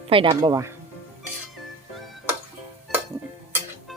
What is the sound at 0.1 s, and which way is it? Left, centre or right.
Dishes, centre.